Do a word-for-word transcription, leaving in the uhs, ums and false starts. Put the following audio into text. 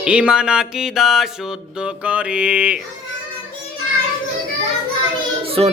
ইমান আকীদা শুদ্ধ করে।